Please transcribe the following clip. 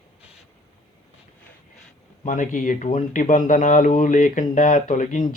మనకి ఎటువంటి బంధనాలు లేకుండా తొలగించి.